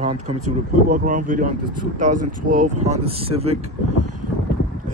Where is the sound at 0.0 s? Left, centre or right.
Centre.